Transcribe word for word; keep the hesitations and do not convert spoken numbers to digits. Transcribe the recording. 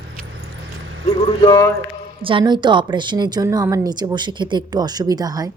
শ্রী গুরু জয়। জানোই তো অপারেশনের জন্য আমার নিচে বসে খেতে একটু অসুবিধা হয়।